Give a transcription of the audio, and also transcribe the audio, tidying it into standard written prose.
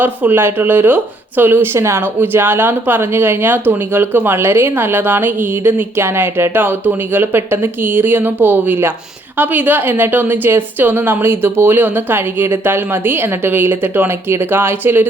പവർഫുള്ളായിട്ടുള്ളൊരു സൊല്യൂഷനാണ്. ഉജാല എന്ന് പറഞ്ഞു കഴിഞ്ഞാൽ തുണികൾക്ക് വളരെ നല്ലതാണ് ഈട് നിൽക്കാനായിട്ട് കേട്ടോ. തുണികൾ പെട്ടെന്ന് കീറിയൊന്നും പോവില്ല. അപ്പോൾ ഇത് എന്നിട്ട് ഒന്ന് ജസ്റ്റ് ഒന്ന് നമ്മൾ ഇതുപോലെ ഒന്ന് കഴുകിയെടുത്താൽ മതി. എന്നിട്ട് വെയിലത്തിട്ട് ഉണക്കിയെടുക്കുക. ആഴ്ചയിൽ ഒരു